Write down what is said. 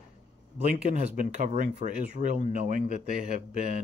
Blinken has been covering for Israel, knowing that they have been